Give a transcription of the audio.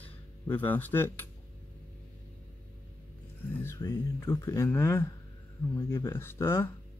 With our stick is we drop it in there and we give it a stir.